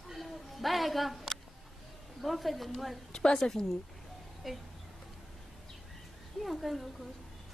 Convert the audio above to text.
Bye, gars. Bonne fête de Noël. Tu passes, c'est fini. Eh. Il y a encore un autre.